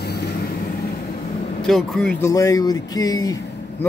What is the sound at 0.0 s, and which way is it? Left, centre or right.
Vehicle, left.